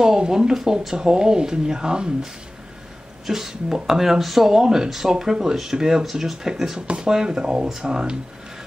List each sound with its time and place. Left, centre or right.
0.0 s speech: centre
3.3 s speech: centre